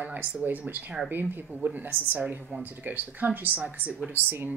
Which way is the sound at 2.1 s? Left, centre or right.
Right.